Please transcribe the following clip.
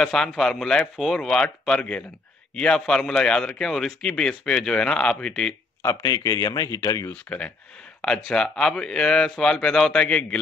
आसान फार्मूला है 4 वाट पर गैलन। ये आप फार्मूला याद रखें और इसकी बेस पे जो है ना आप हीटर अपने एक्वेरियम में हीटर यूज़ करें। अच्छा, अब सवाल पैदा होता है कि।